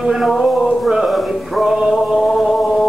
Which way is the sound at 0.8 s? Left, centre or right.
Centre.